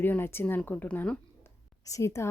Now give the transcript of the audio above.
Video నచ్చింది అనుకుంటున్నాను. సీత.